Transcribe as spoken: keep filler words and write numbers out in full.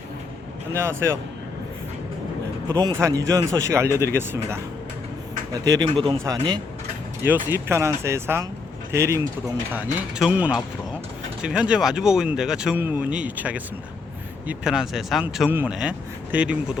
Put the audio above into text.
안녕하세요. 네, 부동산 이전 소식 알려드리겠습니다. 네, 대림부동산이 여수 이편한 세상 대림부동산이 정문 앞으로, 지금 현재 마주보고 있는 데가 정문이 위치하겠습니다. 이편한 세상 정문에 대림부동